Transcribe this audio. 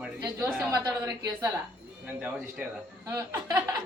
ಜೋರ್ಸೆ ಮಾತಾಡಿದ್ರೆ ಕೇಳ್ಸಲ್ಲ. ನಂದು ಯಾವಾಗ ಇಷ್ಟೇ ಅದ.